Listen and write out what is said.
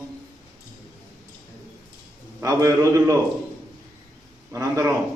రాబోయే రోజుల్లో మనందరం.